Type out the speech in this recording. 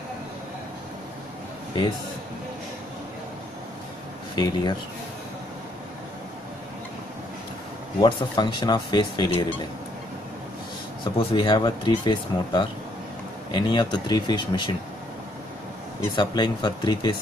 Phase failure. What's the function of phase failure relay? Suppose we have a three-phase motor. Any of the three-phase machine is applying for three-phase.